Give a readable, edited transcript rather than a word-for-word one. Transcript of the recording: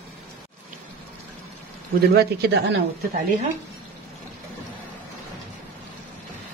ودلوقتي كده أنا وطيت عليها.